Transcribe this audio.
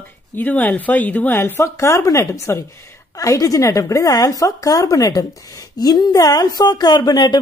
இதுவும் alpha, இதுவும் alpha carbon atom, sorry, hydrogen atom கிடையாது, alpha carbon atom. இந்த alpha carbon atom.